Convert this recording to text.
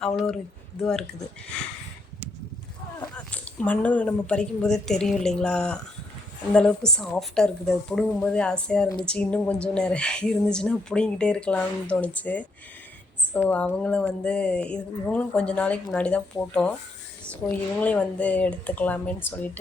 அவ்வளோ ஒரு இதுவாக இருக்குது. மண் நம்ம பறிக்கும் போதே தெரியும் இல்லைங்களா, அந்தளவுக்கு சாஃப்டாக இருக்குது. அது பிடுங்கும் போதே ஆசையாக இருந்துச்சு. இன்னும் கொஞ்சம் நிறைய இருந்துச்சுன்னா பிடுங்கிட்டே இருக்கலாம்னு தோணுச்சு. ஸோ அவங்களும் வந்து இவங்களும் கொஞ்சம் நாளைக்கு முன்னாடி தான் போட்டோம். ஸோ இவங்களையும் வந்து எடுத்துக்கலாமேன்னு சொல்லிட்டு.